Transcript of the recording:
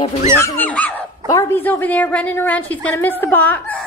Barbie's over there running around. She's going to miss the box.